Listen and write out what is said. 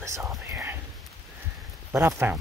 This off here. But I found